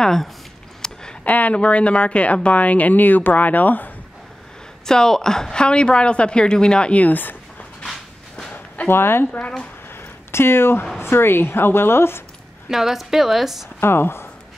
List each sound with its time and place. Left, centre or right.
0.8 s a sound: centre
1.2 s speech: left
4.8 s a woman's voice: centre
6.9 s speech: left
8.5 s a sound: left
8.9 s speech: left
9.2 s speech: left
9.9 s a sound: left
11.0 s speech: left
12.6 s a woman's voice: centre
13.7 s speech: left